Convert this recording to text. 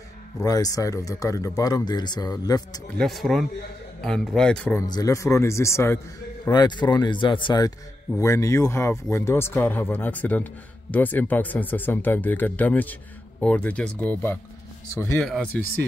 Right side of the car. In the bottom there is a left front and right front. The left front is this side, right front is that side. When those cars have an accident, those impact sensors sometimes they get damaged or they just go back. So here, as you see,